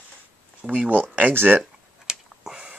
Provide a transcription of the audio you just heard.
We will exit.